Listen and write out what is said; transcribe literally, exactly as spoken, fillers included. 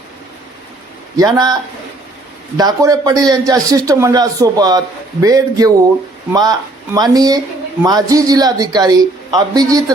यांना डाकोरे पाटील यांच्या शिष्टमंडळासोबत भेट घेऊन मा माननीय माजी जिल्हाधिकारी अभिजित.